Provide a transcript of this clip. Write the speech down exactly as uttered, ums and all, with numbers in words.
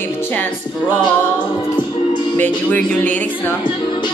A chance for all. Medyo weird yung lyrics, no?